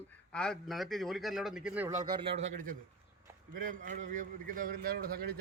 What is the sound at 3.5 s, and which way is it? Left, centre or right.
A man's voice, right.